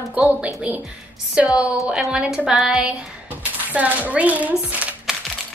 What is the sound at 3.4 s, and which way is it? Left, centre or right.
Speech, centre.